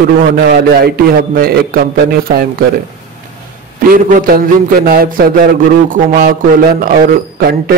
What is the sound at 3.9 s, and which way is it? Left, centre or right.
Speech, right.